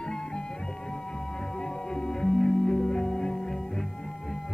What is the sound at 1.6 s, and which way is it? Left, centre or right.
Music, centre.